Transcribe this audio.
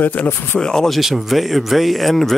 En alles is een W, N,